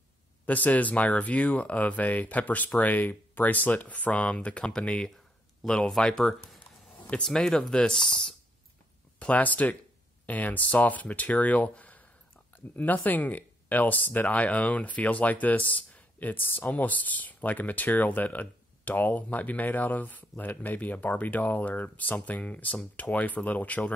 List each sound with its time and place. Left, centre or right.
0.5 s speech: left
9.2 s speech: left